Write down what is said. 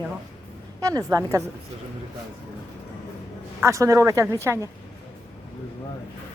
Його. Я не знаю, мені Це ж американське. А що не роблять англічані? Не знаю.